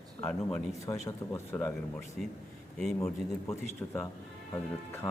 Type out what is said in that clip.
আনুমানিক 600 বছর আগের মসজিদ। এই মসজিদের প্রতিষ্ঠাতা হযরত।